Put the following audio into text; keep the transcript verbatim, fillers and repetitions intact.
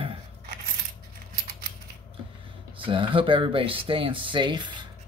So I hope everybody's staying safe.